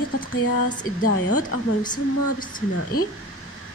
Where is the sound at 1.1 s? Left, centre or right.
Left.